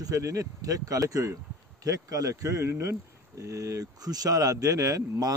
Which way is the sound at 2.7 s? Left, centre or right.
Right.